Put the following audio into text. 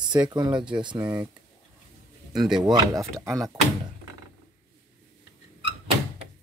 Second largest snake in the world after anaconda.